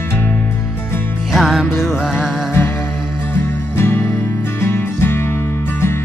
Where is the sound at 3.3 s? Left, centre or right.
Left.